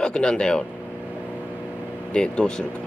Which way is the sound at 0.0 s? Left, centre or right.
Centre.